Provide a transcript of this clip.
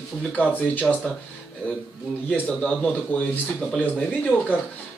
Публикации часто есть одно такое действительно полезное видео, как